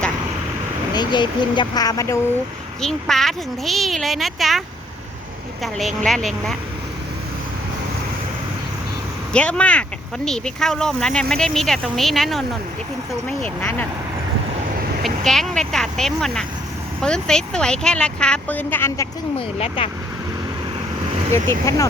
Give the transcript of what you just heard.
จ้ะ วันนี้ยายพินจะพามาดูยิงปลาถึงที่เลยนะจ๊ะ นี่จะเล็งแล้วเล็งแล้ว เยอะมากอะคนหนีไปเข้าร่มแล้วเนี่ยไม่ได้มีแต่ตรงนี้นะนนนนยายพินซูไม่เห็นนะน่ะ เป็นแก๊งเลยจ้ะเต็มหมดน่ะปืนสวยๆแค่ราคาปืนก็อันจะครึ่งหมื่นแล้วจ้ะ อยู่ติดถนน